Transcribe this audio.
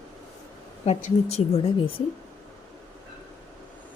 పచ్చిమిర్చి కూడా వేసి.